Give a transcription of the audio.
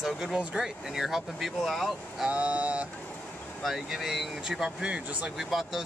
So Goodwill's great, and you're helping people out by giving cheap opportunity, just like we bought those.